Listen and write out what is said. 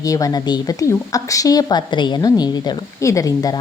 ವನದೇವತೆಯು ಅಕ್ಷಯ ಪಾತ್ರೆಯನ್ನು ನೀಡಿದಳು. ಇದರಿಂದ.